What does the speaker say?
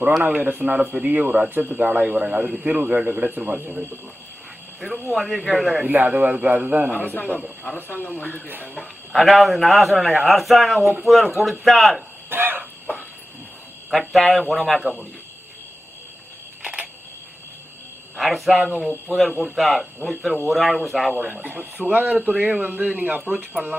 Corona வைரஸ்னால பெரிய ஒரு அச்சத்துக்கு ஆளாகி வராங்க. அதுக்கு தீர்வு கிடைச்சிருமா சார்? திரும்பவும் அதே கேள்வி. இல்லை, அதுதான் நாங்கள் எதிர்பார்க்குறோம். அரசாங்கம் வந்து கேட்டாங்க. அதாவது நான் சொன்னேன், அரசாங்கம் ஒப்புதல் கொடுத்தால் கட்டாயம் குணமாக்க முடியும். அரசாங்கம் ஒப்புதல் கொடுத்தால் 100ல் ஒரு ஆள் கூட சாக விட மாட்டோம். இப்போ சுகாதாரத்துறையே வந்து நீங்க அப்ரோச் பண்ணலாம்.